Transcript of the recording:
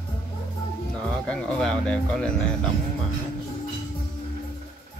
Đó, các ngõ vào đều có lên là đóng mà.